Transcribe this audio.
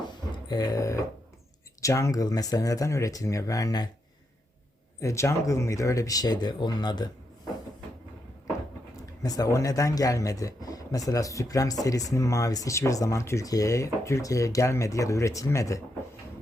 Jungle mesela neden üretilmiyor? Vernel. Jungle mıydı? Öyle bir şeydi onun adı. Mesela o neden gelmedi? Mesela Supreme serisinin mavisi hiçbir zaman Türkiye'ye gelmedi ya da üretilmedi.